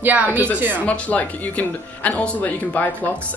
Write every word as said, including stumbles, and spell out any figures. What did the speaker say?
Because Yeah, me too. it's much like you can, and also that you can buy plots.